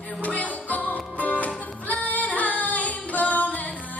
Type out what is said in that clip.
And we'll go flying high and burning.